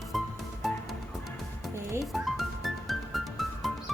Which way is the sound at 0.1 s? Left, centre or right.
Centre.